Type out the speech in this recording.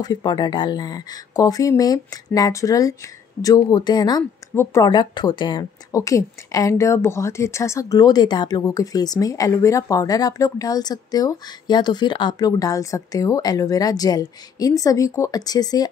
Coffee powder डालना है। Coffee में नेचुरल जो होते हैं ना वो प्रोडक्ट होते हैं, ओके, एंड बहुत ही अच्छा सा ग्लो देता है आप लोगों के फेस में। Aloe vera powder आप लोग डाल सकते हो या तो फिर आप लोग डाल सकते हो aloe vera gel. इन सभी को अच्छे से।